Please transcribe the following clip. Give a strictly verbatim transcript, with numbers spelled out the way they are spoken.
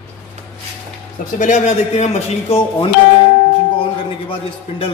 सबसे पहले हम यहाँ देखते हैं, हम मशीन को ऑन कर रहे हैं। मशीन को ऑन करने के बाद ये स्पिंडल।